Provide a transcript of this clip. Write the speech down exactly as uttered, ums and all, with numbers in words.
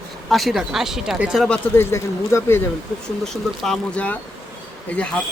আশি টাকা। আশি টাকা। এছাড়া বাচ্চাদের এই যে দেখেন মোজা পেয়ে যাবেন, খুব সুন্দর সুন্দর পা মোজা, এই যে হাত।